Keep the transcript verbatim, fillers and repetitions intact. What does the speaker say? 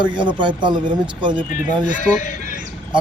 ప్రయత్నాలు విరమించుకోవాలని చెప్పి డిమాండ్ చేస్తూ.